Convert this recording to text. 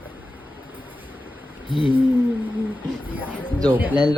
झोपल्या.